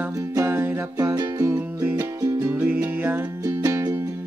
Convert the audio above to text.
Sampai dapat kulit durian.